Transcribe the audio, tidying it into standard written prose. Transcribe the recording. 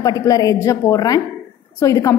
Particular எட்ஜை போடுறேன். So இது.